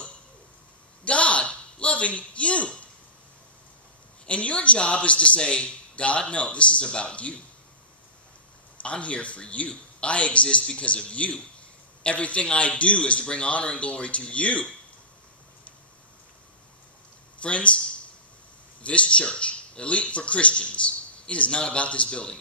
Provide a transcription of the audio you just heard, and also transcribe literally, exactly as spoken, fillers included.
God loving you. And your job is to say, God, no, this is about you. I'm here for you. I exist because of you. Everything I do is to bring honor and glory to you. Friends, this church, at least for Christians, it is not about this building.